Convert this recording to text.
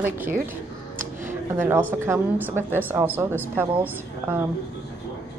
Really cute. And then it also comes with this also, this Pebbles.